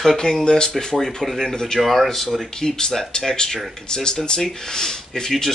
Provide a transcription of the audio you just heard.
Cooking this before you put it into the jar is so that it keeps that texture and consistency. If you just